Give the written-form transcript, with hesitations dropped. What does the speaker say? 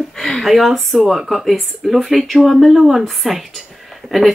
I also got this lovely Jo Malone set, and